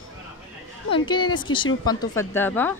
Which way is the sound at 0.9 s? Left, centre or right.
Centre.